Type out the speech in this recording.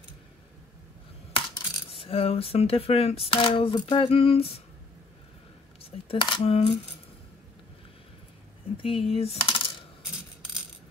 So some different styles of buttons, just like this one and these.